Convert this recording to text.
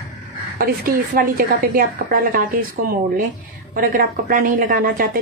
और इसकी इस वाली जगह पे भी आप कपड़ा लगा के इसको मोड़ लें। और अगर आप कपड़ा नहीं लगाना चाहते।